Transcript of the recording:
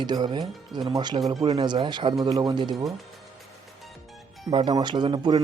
দিতে হবে যেন মশলাগুলো পুড়ে না যায়। স্বাদ মতো লবণ দিয়ে দেবো। বাটা মশলা যেন পুড়ে।